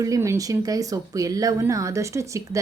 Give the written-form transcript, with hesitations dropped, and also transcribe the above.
ಈರುಳ್ಳಿ, ಮೆಣಸಿನ್ಕಾಯಿ, ಸೊಪ್ಪು ಎಲ್ಲವನ್ನು ಆದಷ್ಟು ಚಿಕ್ಕದಾಗಿ.